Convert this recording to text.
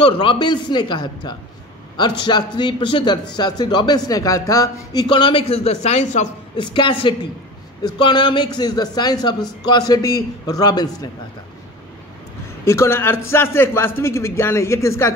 तो रॉबिन्स ने कहा था, अर्थशास्त्री, प्रसिद्ध अर्थशास्त्री रॉबिन्स ने कहा था, economics is the science of scarcity, economics is the science of scarcity, Robbins ने कहा था। अर्थशास्त्र एक वास्तविक विज्ञान है, ये किसका?